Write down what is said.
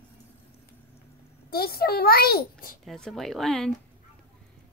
This one white. That's a white one.